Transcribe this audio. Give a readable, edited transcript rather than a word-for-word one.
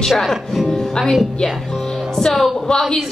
Try. I mean, yeah. So while he's